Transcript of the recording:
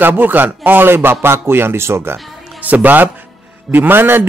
Dikabulkan oleh Bapakku yang di sorga. Sebab di mana